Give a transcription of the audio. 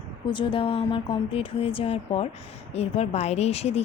পুজো দেওয়া আমার কমপ্লিট হয়ে যাওয়ার পর এরপর বাইরে এসে দেখি।